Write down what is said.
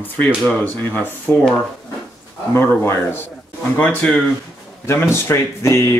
Three of those, and you'll have four motor wires. I'm going to demonstrate the